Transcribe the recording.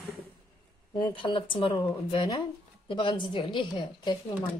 طحنا التمر والبنان، دابا غنزيدو عليه الكافي والمانغ.